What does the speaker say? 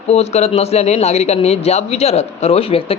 पोहोच करत नसल्याने नागरिकांनी जाब विचारत रोष व्यक्त.